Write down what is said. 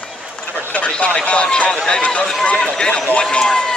Number 75, Sean Davis of the Trojans, gain of 1 yard.